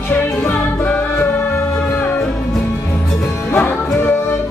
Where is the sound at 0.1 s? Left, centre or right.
Left.